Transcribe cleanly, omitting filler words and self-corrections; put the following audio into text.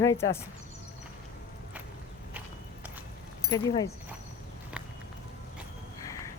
व्हायचं असं? कधी व्हायचं?